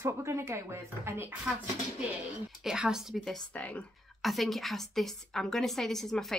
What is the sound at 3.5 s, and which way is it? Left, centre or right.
Speech, centre.